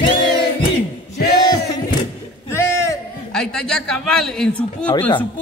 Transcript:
Jenny, Jenny, Jenny. Ahí está ya cabal, en su punto, en su punto.